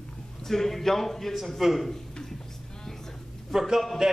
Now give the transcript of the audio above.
Till you don't get some food for a couple days.